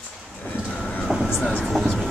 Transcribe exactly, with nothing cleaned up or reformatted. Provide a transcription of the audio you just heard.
Yeah, no, no, it's not as cool as me.